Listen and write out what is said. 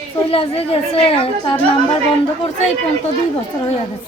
চইলা যে গেছে, তার নাম্বার বন্ধ করছে, এই পর্যন্ত 2 বছর হয়ে গেছে।